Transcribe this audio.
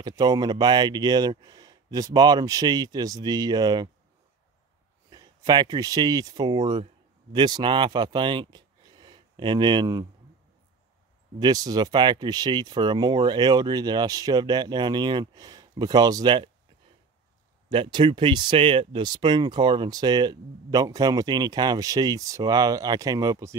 I could throw them in a bag together. This bottom sheath is the factory sheath for this knife, I think. And then this is a factory sheath for a Mora Eldry that I shoved that down in, because that two-piece set, the spoon carving set, don't come with any kind of a sheath. So I came up with